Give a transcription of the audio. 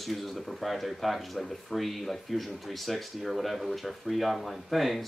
Uses the proprietary packages like the free, like Fusion 360 or whatever, which are free online things.